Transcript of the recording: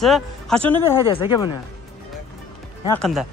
Qachondan beri haydaysiz aka buni? Yaqinda.